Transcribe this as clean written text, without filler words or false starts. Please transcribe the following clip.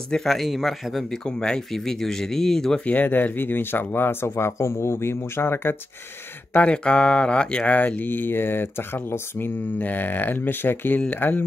أصدقائي، مرحبا بكم معي في فيديو جديد. وفي هذا الفيديو إن شاء الله سوف أقوم بمشاركة طريقة رائعة للتخلص من المشاكل.